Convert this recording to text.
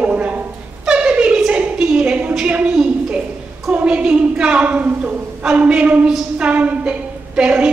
Ora, fatevi risentire voci amiche, come d'incanto, almeno un istante, per.